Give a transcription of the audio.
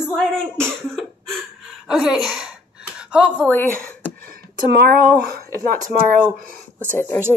Lighting. Okay, hopefully tomorrow, if not tomorrow, what's it, Thursday?